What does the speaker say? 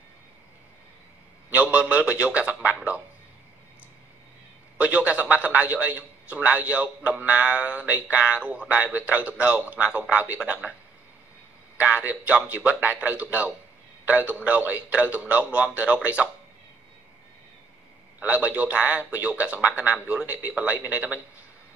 ញោមមើលប្រយោគសម្បត្តិម្ដង។ ប្រយោគសម្បត្តិសំដៅយកអី? ខ្ញុំសំដៅយកដំណើរនៃការរស់ដែលវាត្រូវទំនង។ អាត្មាសូមប្រើពាក្យប៉ុណ្ណឹងណា ការរៀបចំជីវិតដែលត្រូវទំនង ត្រូវទំនងអី? ត្រូវទំនងនាំទៅរកក្តីសុខ។ ឥឡូវបើយកថាប្រយោគសម្បត្តិកណាមិនយល់នេះ ពាក្យបាលីមានន័យថាម៉េច?